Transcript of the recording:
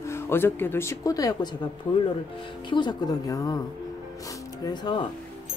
어저께도 19도 해갖고 제가 보일러를 켜고 잤거든요. 그래서.